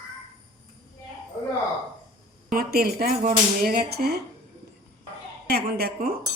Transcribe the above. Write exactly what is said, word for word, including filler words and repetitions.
আমার তেলটা গরম হয়ে গেছে। এখন দেখো।